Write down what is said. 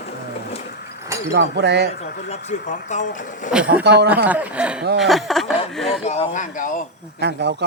พี่น้องผู้ใด คนรับซื้อของเก่า ของเก่าเนาะเออ เก่าห้างเก่า ห้างเก่า